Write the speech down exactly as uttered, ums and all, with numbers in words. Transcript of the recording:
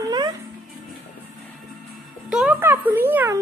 Doğu kapının yanında.